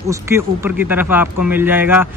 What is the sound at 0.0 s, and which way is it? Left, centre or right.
Speech, centre.